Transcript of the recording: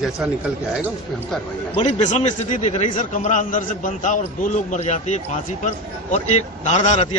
जैसा निकल के आएगा उसमें हम कार्रवाई। बड़ी विषम स्थिति दिख रही सर, कमरा अंदर से बंद था और दो लोग मर जाते, एक फांसी पर और एक धारदार हथियार।